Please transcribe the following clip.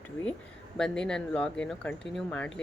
ಬಂದು ನಾನು ವ್ಲಾಗ್ ಏನೋ ಕಂಟಿನ್ಯೂ ಮಾಡಲಿಲ್ಲ.